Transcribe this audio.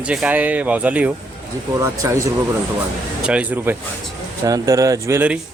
म्हणजे काय भाव चालू आहे हो? जी कोरा 40 रुपयेपर्यंत वाढ. 40 रुपये. त्यानंतर ज्वेलरी?